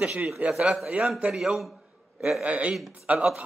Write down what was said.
التشريق هي 3 أيام تلي يوم عيد الأضحى.